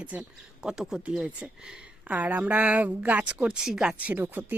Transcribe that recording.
কত ক্ষতি হয়েছে। আর আমরা গাছ করছি, গাছেরও ক্ষতি।